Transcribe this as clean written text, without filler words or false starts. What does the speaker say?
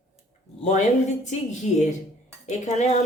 ময়ম দিচ্ছি ঘিয়ের। এখানে।